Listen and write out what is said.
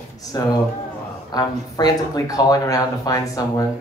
So I'm frantically calling around to find someone.